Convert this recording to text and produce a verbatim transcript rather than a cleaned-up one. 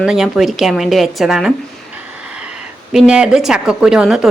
ഞാൻ പൊരിക്കാൻ വേണ്ടി വെച്ചതാണ്. പിന്നെ ഇത് ചക്കക്കുരു ഒന്ന്.